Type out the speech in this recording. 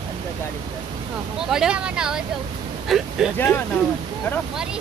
અંદર ગાડી. હા, પડ્યો. મજા આવે નાવાની. હેડો.